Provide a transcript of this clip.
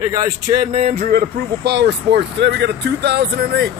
Hey guys, Chad and Andrew at Approval Powersports. Today we got a 2008